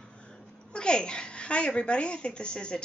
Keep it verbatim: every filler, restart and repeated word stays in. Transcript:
Okay, hi everybody. I think this is a